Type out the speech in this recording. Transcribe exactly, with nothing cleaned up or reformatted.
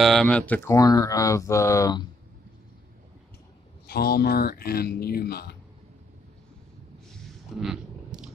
I'm at the corner of uh, Palmer and Yuma. Hmm.